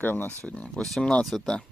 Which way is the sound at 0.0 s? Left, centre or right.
Left.